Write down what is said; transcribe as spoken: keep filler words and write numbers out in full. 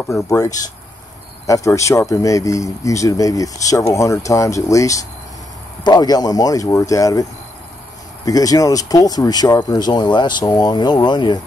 Sharpener breaks after I sharpen, maybe use it maybe several hundred times at least. I probably got my money's worth out of it, because you know those pull-through sharpeners only last so long. They'll run you.